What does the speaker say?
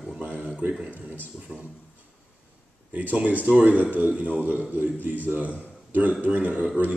Where my great-grandparents were from. And he told me the story that during the early